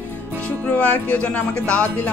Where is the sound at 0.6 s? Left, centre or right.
Left.